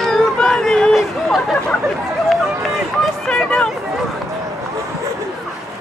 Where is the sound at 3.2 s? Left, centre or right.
Centre.